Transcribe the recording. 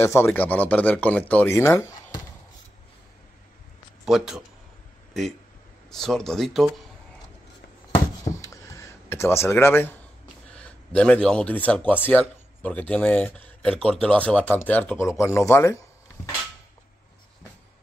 De fábrica para no perder el conector original. Puesto y soldadito. Este va a ser grave. De medio vamos a utilizar coaxial porque tiene el corte, lo hace bastante alto, con lo cual nos vale.